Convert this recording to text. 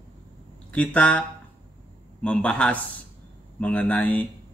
Kita membahas mengenai